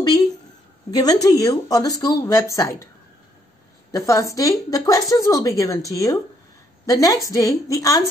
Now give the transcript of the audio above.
Be given to you on the school website. The first day, the questions will be given to you. The next day, the answers.